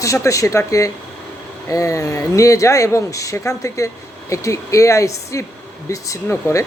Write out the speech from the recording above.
সাথে সেটাকে নিয়ে যায় এবং সেখান থেকে একটি এআই চিপ বিচ্ছিন্ন করে।